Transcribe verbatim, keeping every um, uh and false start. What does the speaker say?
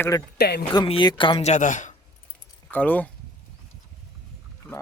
Time कमी आहे, काम जादा. काळू.